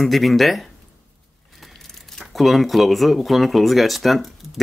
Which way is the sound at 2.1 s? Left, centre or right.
Centre.